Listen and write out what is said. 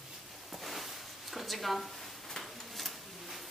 Кардиган.